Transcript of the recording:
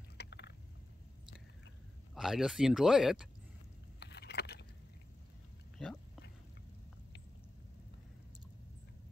I just enjoy it. Yeah.